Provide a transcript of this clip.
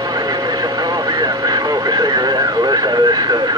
Get me some coffee and smoke a cigarette and listen to this stuff.